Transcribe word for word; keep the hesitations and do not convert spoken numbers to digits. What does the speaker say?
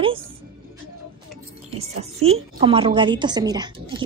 Es así, como arrugadito se mira. Aquí.